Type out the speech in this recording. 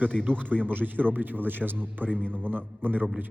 Святий Дух в твоєму житті роблять величезну переміну. Вони роблять.